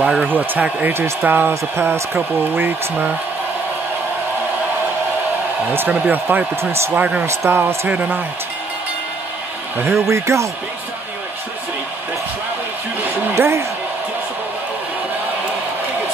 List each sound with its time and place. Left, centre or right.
0.0 s speech: centre
0.3 s speech: right
1.8 s speech: right
5.9 s speech: right
6.5 s speech: right
6.9 s speech: right
7.2 s speech: right
7.9 s speech: right
9.9 s speech: right
13.3 s speech: right